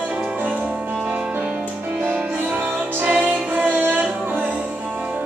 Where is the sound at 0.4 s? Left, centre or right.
Right.